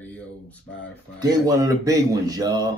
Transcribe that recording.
Spotify. They one of the big ones, y'all.